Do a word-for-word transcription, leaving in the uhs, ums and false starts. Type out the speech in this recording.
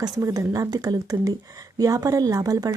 ఆకస్మిక ధనాబ్ది కలుగుతుంది. వ్యాపారాలు లాభాలు.